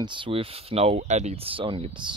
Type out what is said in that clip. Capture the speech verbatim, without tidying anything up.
With no edits on it.